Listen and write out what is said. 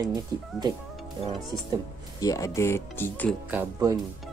Magnetic brake system. Dia ada tiga carbon.